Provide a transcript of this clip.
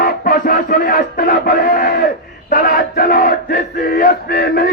প্রশাসনে আসতে না পারে, তারা যেন ডিসি, এসপি।